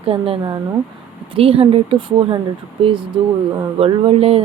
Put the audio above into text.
ಯಾಕಂದರೆ ನಾನು 300 to 400 ರುಪೀಸ್ದು ಒಳ್ಳೊಳ್ಳೆ.